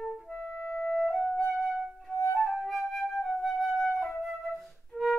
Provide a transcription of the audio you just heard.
(no speech)